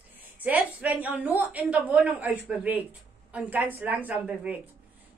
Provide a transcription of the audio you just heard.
Selbst wenn ihr nur in der Wohnung euch bewegt und ganz langsam bewegt.